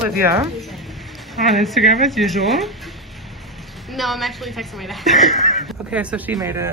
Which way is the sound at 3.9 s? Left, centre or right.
Centre.